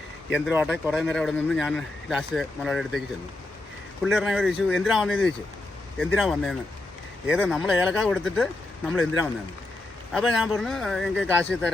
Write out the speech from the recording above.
എന്തിനാട്ടെ കുറേ നേരം അവിടെ നിന്ന് ഞാൻ ലാസ്റ്റ് മുതലാളിയുടെ അടുത്തേക്ക് ചെന്നു. പുള്ളി പറഞ്ഞ ചോദിച്ചു, എന്തിനാ വന്നതെന്ന് ചോദിച്ചു. എന്തിനാ വന്നതെന്ന്, ഏത് നമ്മൾ ഏലക്ക കൊടുത്തിട്ട് നമ്മൾ എന്തിനാ വന്നതെന്ന്. അപ്പോൾ ഞാൻ പറഞ്ഞു, എനിക്ക് കാശ് തരാം.